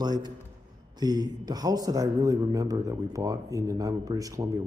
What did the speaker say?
Like the house that I really remember that we bought in Nanaimo, British Columbia.